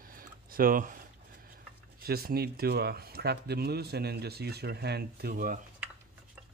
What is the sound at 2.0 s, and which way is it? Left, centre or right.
Speech, right.